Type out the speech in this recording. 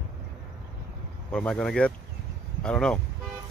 What am I going to get? I don't know.